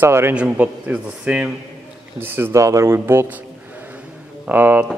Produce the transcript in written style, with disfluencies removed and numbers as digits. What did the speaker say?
Other engine, but it's the same. This is the other we bought.